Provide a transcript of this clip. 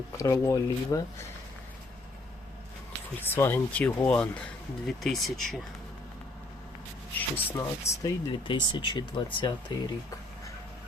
Крило ліве. Volkswagen Tiguan 2016, 2020 рік.